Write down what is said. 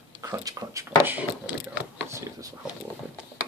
Crunch, crunch, crunch. There we go. Let's see if this will help a little bit.